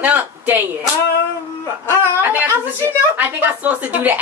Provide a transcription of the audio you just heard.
No, dang it. I think I'm supposed to do the